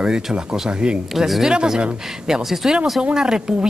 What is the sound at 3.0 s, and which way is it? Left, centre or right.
Speech, right.